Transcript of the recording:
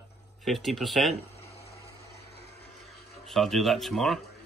50%. So I'll do that tomorrow.